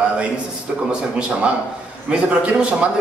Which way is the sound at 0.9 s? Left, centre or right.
Centre.